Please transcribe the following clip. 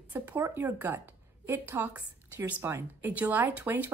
Support your gut. It talks to your spine. A July 2020.